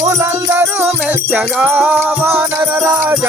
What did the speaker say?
మెచ్చగా వానర రాజ.